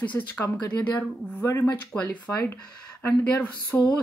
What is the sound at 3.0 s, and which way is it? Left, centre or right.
Speech, left.